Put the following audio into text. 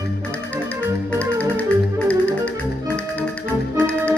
(no speech)